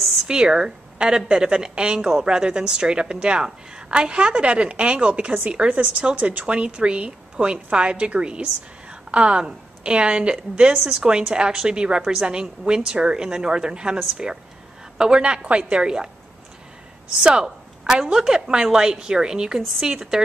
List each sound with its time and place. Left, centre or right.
0.3 s a woman's voice: centre
17.2 s a woman's voice: centre